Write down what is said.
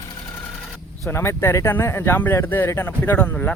So ನಮ್ಮೆತ್ತೆ return ಜಾಂಬಳೆ ಹಿಡ್ದು return ಪಿದಡೊಂದುಲ್ಲ.